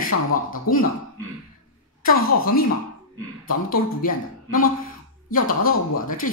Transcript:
上网的功能，账号和密码，咱们都是不变的。那么要达到我的这。